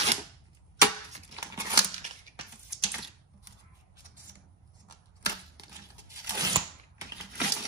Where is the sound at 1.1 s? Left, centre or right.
Centre.